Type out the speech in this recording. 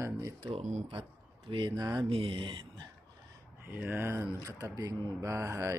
Ito ang pathway namin. Ayan, katabing bahay.